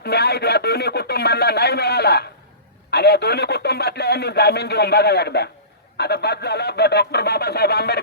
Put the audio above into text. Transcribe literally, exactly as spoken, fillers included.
न्याय या दोन्ही कुटुंबांना नाही मिळाला आणि या दोन्ही कुटुंबातल्या यांनी जामीन घेऊन बघा एकदा. आता बस झाला. डॉक्टर बाबासाहेब आंबेडकर.